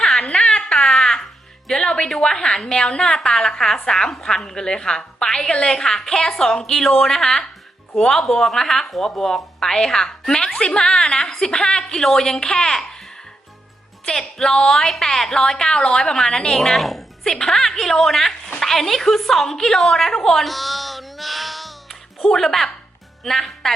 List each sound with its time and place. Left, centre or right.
0.2 s a sound: centre
1.6 s music: centre
2.2 s a woman's voice: centre
3.0 s a woman's voice: centre
14.2 s speech: centre
16.7 s a woman's voice: centre
17.2 s speech: centre
19.5 s a sound: centre
23.2 s speech: centre